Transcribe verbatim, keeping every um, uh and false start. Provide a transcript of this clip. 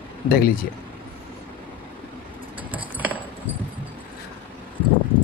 देख लीजिए।